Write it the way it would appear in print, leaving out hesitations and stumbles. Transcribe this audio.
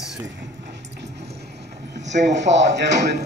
See. Single file, gentlemen.